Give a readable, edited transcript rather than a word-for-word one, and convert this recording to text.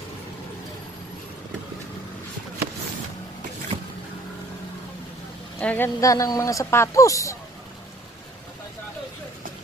Ang ganda ng mga sapatos.